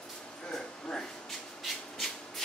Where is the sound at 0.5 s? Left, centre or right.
Centre.